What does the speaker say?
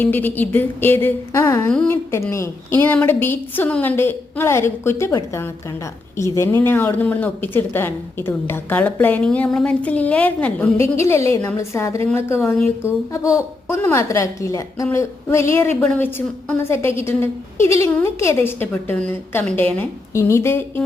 ഒരു ഇത് ഏത് അങ്ങനെ തന്നെ. ഇനി നമ്മുടെ ബീറ്റ്സ് ഒന്നും കണ്ട് നിങ്ങളാരും കുറ്റപ്പെടുത്താൻ നിൽക്കണ്ട. ഇതന്നെ ഞാൻ അവിടെ നിന്ന് ഒപ്പിച്ചെടുത്താണ്. ഇത് ഉണ്ടാക്കാനുള്ള പ്ലാനിങ് നമ്മളെ മനസ്സിലില്ലായിരുന്നല്ലോ. ഉണ്ടെങ്കിലല്ലേ നമ്മൾ സാധനങ്ങളൊക്കെ വാങ്ങി വെക്കൂ. അപ്പോ ഒന്ന് മാത്രമാക്കിയില്ല, നമ്മൾ വലിയ റിബൺ വെച്ചും ഒന്ന് സെറ്റാക്കിയിട്ടുണ്ട്. ഇതിൽ നിങ്ങൾക്ക് ഏതാ ഇഷ്ടപ്പെട്ടു എന്ന് കമന്റ് ചെയ്യണേ. ഇനി ഇത്.